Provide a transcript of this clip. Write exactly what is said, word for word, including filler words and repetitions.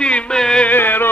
Ξημερώνει.